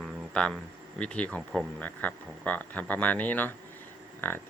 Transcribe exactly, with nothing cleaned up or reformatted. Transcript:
ตามวิธีของผมนะครับ ผมก็ทำประมาณนี้เนาะ อาจ